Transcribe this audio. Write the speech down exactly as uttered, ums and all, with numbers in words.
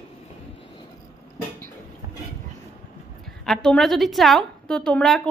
আর তোমরা যদি চাও তো তোমরা।